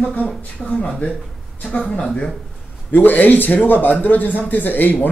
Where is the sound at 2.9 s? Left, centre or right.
Left.